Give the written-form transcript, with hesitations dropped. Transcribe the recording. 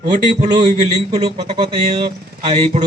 ఓటీపీలు, ఇవి లింకులు, కొత్త కొత్త ఏదో ఇప్పుడు.